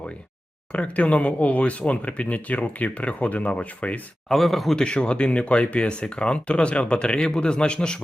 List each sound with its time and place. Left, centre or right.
0.7 s speech: left
4.3 s a man's voice: centre
4.8 s a man's voice: centre